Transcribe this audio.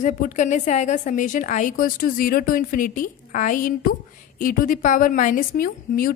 इसे put करने से आएगा summation I equals to 0 to infinity I into e to the power minus mu mu.